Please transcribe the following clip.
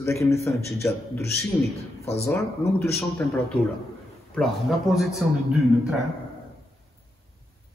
Dhe kemi thënë që gjatë ndryshimit fazor nuk ndryshon temperatura. Pra, nga pozicioni 2 në 3.